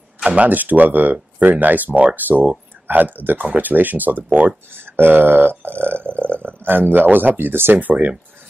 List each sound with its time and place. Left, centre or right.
0.2 s speech: right
0.5 s speech: right
4.7 s burping: right